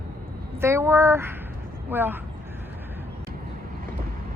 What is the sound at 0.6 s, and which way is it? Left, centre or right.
Speech, centre.